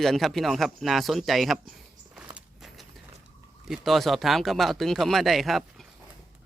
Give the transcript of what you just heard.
ดือนครับพี่น้องครับน่าสนใจครับ ติดต่อสอบถามกับบ่าวตึงเขามาได้ครับ